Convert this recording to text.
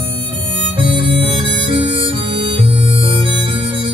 (no speech)